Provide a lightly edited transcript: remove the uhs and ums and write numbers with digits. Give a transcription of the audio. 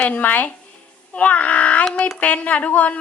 เป็นไหม ว้ายไม่เป็นค่ะทุกคน